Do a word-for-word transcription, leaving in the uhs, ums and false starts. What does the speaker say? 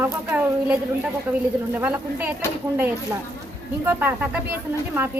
ఒక్కొక్క విలేజ్లు ఉంటే ఒక్కొక్క విలేజ్లు ఉండే వాళ్ళకు ఉంటే ఎట్లా, మీకు ఉండే ఎట్లా? ఇంకో ప- పక్క పిఎస్ నుంచి మా.